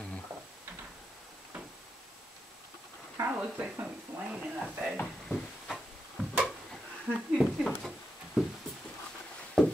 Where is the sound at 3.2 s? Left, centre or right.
Right.